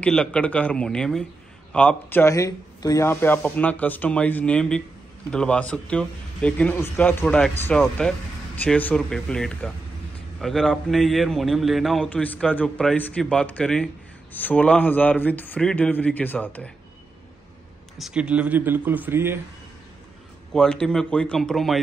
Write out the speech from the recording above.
की लकड़ का हारमोनियम है। आप चाहे तो यहाँ पे आप अपना कस्टमाइज नेम भी डलवा सकते हो, लेकिन उसका थोड़ा एक्स्ट्रा होता है 600 रुपये प्लेट का। अगर आपने ये हारमोनियम लेना हो तो इसका जो प्राइस की बात करें 16,000 with free delivery के साथ है। इसकी डिलीवरी बिल्कुल फ्री है, क्वालिटी में कोई कंप्रोमाइज़।